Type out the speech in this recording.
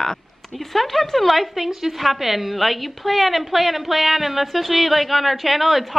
Sometimes in life things just happen. Like you plan and plan and plan, and especially like on our channel, it's